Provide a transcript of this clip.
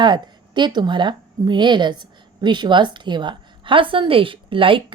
आहात ते तुम्हाला मिळेलच. विश्वास ठेवा. हा संदेश लाईक.